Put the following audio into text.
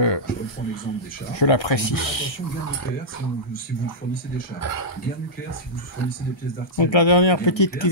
Je l'apprécie. Attention, guerre nucléaire si vous fournissez des chars. Guerre nucléaire si vous fournissez des pièces d'artillerie. Donc la dernière petite qui